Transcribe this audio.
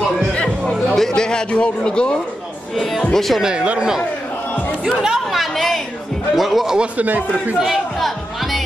They had you holding the gun? Yeah. What's your name? Let them know. You know my name. What's the name for the people? Jay Gutter. My name.